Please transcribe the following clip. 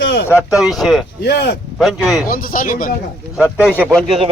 2700. 1. 25. कोणतं चालू आहे पण? 2725.